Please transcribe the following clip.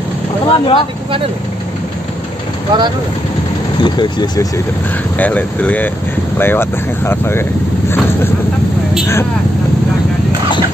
Pelan ya. Tikungane lho. Larane lho. Iya. Elek dul kae lewat ngono kae.